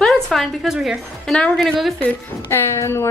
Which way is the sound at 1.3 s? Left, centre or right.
Centre.